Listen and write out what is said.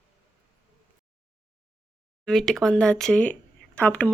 வீட்டுக்கு வந்தாச்சு. சாப்பிட்டு.